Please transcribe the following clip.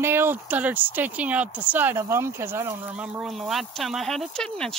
Nails that are sticking out the side of them, because I don't remember when the last time I had a tetanus.